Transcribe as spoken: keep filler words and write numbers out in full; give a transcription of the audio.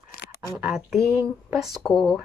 ang ating Pasko.